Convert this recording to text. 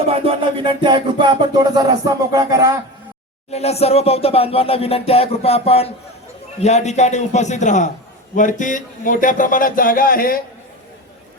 बांधवांना विनंती आहे, कृपया आपण थोडासा रस्ता मोकळा करा. सर्व बौद्ध बांधवांना विनंती आहे, कृपया आपण या ठिकाणी उपस्थित राहा. वरती मोठ्या प्रमाणात जागा आहे.